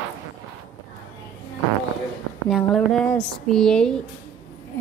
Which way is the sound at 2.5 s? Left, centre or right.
Centre.